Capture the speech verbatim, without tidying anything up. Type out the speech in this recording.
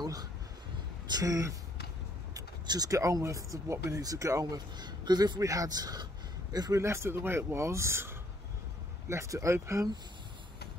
To just get on with what we need to get on with. Because if we had, if we left it the way it was, left it open,